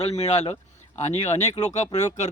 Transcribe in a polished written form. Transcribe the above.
मिळालं आणि अनेक लोक प्रयोग करत.